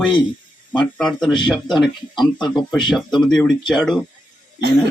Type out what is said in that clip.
మాట్లాడుతున్న శబ్దానికి అంత గొప్ప శబ్దం దేవుడిచ్చాడు. ఈయన.